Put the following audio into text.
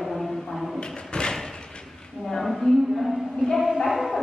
Going to find it. You know, again, that.